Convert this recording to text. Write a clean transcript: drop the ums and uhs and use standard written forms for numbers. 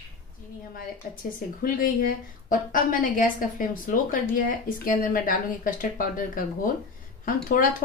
चीनी हमारे अच्छे से घुल गई है और अब मैंने गैस का फ्लेम स्लो कर दिया है। इसके अंदर मैं डालूंगी कस्टर्ड पाउडर का घोल। हम थोड़ा।